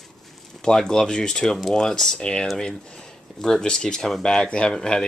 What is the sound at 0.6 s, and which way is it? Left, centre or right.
Speech, centre.